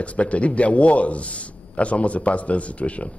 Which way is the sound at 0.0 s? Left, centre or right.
Left.